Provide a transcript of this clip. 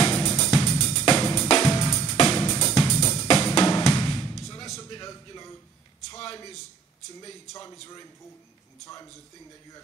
So that's a bit of, you know, time is, to me, time is very important, and time is a thing that you have.